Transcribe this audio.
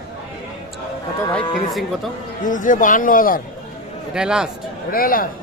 কত ভাই ফিনিশিং কত? যে 52,000। এটাই লাস্ট? এটাই লাস্ট।